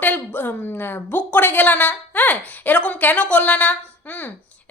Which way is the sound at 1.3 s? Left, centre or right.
Left.